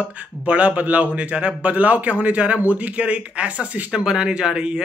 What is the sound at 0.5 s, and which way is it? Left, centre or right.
A man's voice, right.